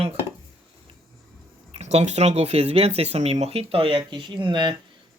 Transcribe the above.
Kong Strongów jest więcej, są i Mojito, jakieś inne.